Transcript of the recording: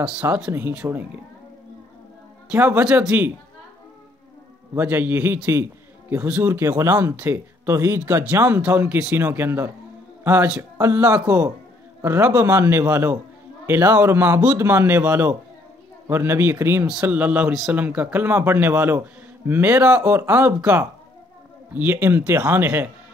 साथ नहीं छोड़ेंगे। क्या वजह थी? वजह यही थी कि हुजूर के ग़ुलाम थे, तौहीद का जाम था उनके सीनों के अंदर। आज अल्लाह को रब मानने वालों, इलाह और माबूद मानने वालों और नबी करीम सल्लल्लाहु अलैहि वसल्लम का कलमा पढ़ने वालों, मेरा और आपका ये इम्तिहान है।